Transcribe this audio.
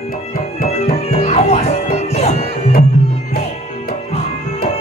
Awas. Iya.